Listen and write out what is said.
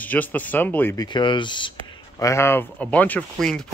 Just assembly, because I have a bunch of cleaned